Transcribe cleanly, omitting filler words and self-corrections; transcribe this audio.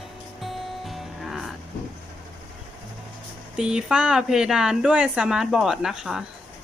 ตีฝ้าเพดานด้วยสมาร์ทบอร์ดนะคะ